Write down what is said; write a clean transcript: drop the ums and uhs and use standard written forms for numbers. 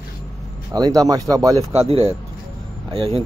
Além de dar mais trabalho, é ficar direto. Aí a gente